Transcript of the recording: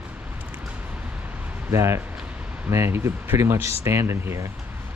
That, man, you could pretty much stand in here.